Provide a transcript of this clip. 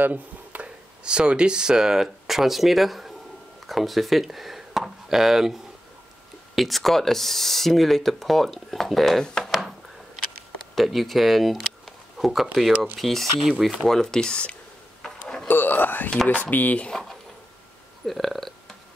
So this transmitter comes with it. It's got a simulator port there that you can hook up to your PC with one of these USB.